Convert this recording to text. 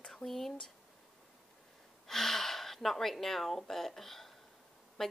Cleaned. Not right now, but my